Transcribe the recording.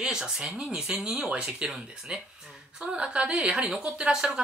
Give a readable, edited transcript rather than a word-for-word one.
営者1000人2000人にお会いしてきてるんですね。その中でやはり残ってらっしゃる方。